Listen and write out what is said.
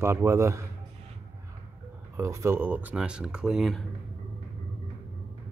Bad weather. Oil filter looks nice and clean.